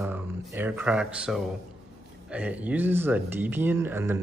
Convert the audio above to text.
Aircrack. So it uses a Debian and then